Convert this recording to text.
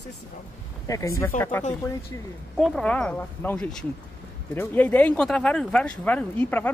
É que a gente vai ficar 4 dias. A gente compra lá, dá um jeitinho. Entendeu? E a ideia é encontrar vários, ir pra vários.